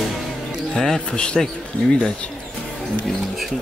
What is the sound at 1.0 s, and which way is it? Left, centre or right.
Speech, centre.